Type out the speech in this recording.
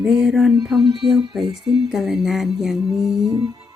เร่ร่อนท่องเที่ยวไปสิ้นกาลนานอย่างนี้